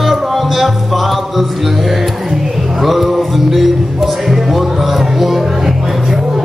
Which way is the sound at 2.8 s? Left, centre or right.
Centre.